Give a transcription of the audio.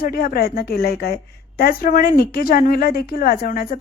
हा प्रयत्न केलाय काय? त्याचप्रमाणे निक्की जान्हवीला देखील वाचवण्याचा.